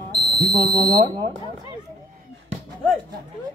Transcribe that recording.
Bimal Magar.